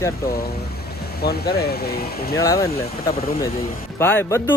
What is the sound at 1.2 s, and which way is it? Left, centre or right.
Speech, left.